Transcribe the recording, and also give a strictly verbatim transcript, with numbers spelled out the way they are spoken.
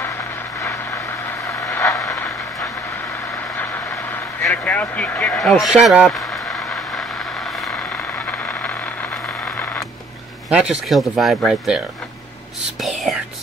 Janikowski kicks Oh, shut up! That just killed the vibe right there. Sports.